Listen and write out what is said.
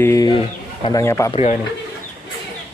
Di kandangnya Pak Priyo ini.